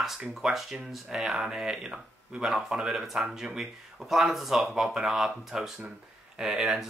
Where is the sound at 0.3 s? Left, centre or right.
Centre.